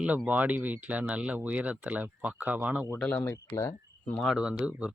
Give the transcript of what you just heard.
நல்ல பாடி வெயிட்டில், நல்ல உயரத்தில், பக்காவான உடல் அமைப்பில் மாடு வந்து.